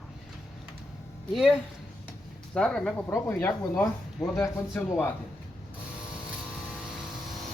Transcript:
І зараз ми попробуємо, як воно буде функціонувати.